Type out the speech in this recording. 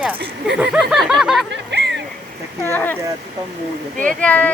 Txiv tias.